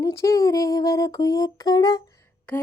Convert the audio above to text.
చేరే వరకు ఎక్కడ.